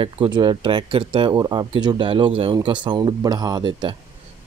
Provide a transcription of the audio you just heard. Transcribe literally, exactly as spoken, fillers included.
को जो है ट्रैक करता है और आपके जो डायलॉग्स हैं उनका साउंड बढ़ा देता है।